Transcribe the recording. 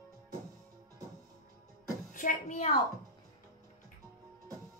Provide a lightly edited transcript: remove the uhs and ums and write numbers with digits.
Check me out.